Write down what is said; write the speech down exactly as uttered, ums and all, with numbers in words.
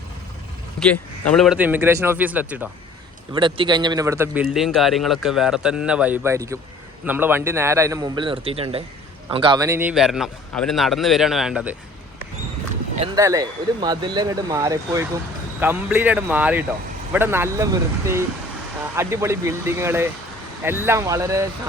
Okay, നമ്മളിവിടുത്തെ immigration ഓഫീസിലെത്തിട്ടോ. ഇവിടെ എത്തിക്കഴിഞ്ഞാൽ പിന്നെ ഇവിടുത്തെ ബിൽഡിങ് കാര്യങ്ങളൊക്കെ വേറെ തന്നെ വൈബായിരിക്കും. നമ്മൾ വണ്ടി നേരെ അതിന്റെ മുമ്പിൽ നിർത്തിയിട്ടുണ്ട്. നമുക്ക് അവനിനി വരണം, അവന് നടന്ന് വരികയാണ് വേണ്ടത്. എന്താല്ലേ, ഒരു മതിലങ്ങോട്ട് മാറിപ്പോയിക്കും കംപ്ലീറ്റ് ആയിട്ട് മാറിട്ടോ. ഇവിടെ നല്ല വൃത്തി, ആ, അടിപൊളി ബിൽഡിങ്ങുകൾ എല്ലാം വളരെ.